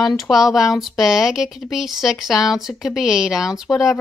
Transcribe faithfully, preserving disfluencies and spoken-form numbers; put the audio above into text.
One twelve ounce bag. It could be six ounce, it could be eight ounce, whatever.